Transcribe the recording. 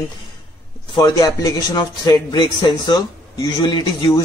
For the application of thread brake sensor, usually it is used.